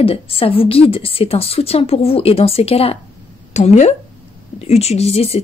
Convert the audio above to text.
Ça vous guide, c'est un soutien pour vous. Et dans ces cas-là, tant mieux. Utilisez cet